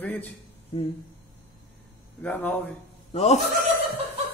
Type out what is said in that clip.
20. Dá 9. Não.